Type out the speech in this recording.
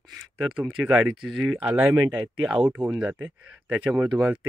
तर तुमची गाडीची जी अलाइनमेंट आहे ती आऊट होऊन जाते. त्याच्यामुळे तुम्हाला ते.